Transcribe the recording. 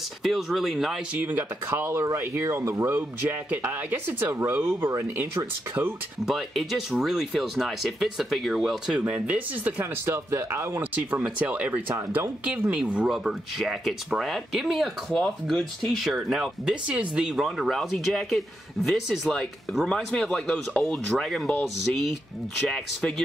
Feels really nice. You even got the collar right here on the robe jacket. I guess it's a robe or an entrance coat, but it just really feels nice. It fits the figure well too, man. This is the kind of stuff that I want to see from Mattel every time. Don't give me rubber jackets, Brad. Give me a cloth goods t-shirt. Now, this is the Ronda Rousey jacket. This is like, reminds me of like those old Dragon Ball Z Jakks figures.